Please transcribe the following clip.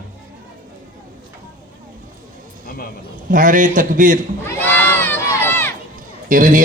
நாரே தக்பீர். இறுதி.